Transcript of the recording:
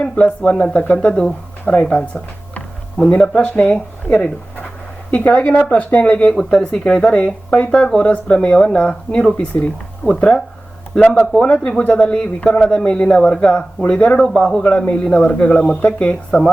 +1 ಅಂತಕ್ಕಂಥದ್ದು right answer. ಮುಂದಿನ ಪ್ರಶ್ನೆ 2. ಈ ಕೆಳಗಿನ ಪ್ರಶ್ನೆಗಳಿಗೆ ಉತ್ತರಿಸಿ ಕೇಳಿದರೆ, ಪೈಥಾಗೋರಸ್ ಪ್ರಮೇಯವನ್ನು ನಿರೂಪಿಸಿರಿ. ಉತ್ತರ: ಲಂಬಕೋನ ತ್ರಿಭುಜದಲ್ಲಿ ವಿಕರ್ಣದ ಮೇಲಿನ ವರ್ಗ ಉಳಿದೆರಡು ಬಾಹುಗಳ ಮೇಲಿನ ವರ್ಗಗಳ ಮೊತ್ತಕ್ಕೆ ಸಮ.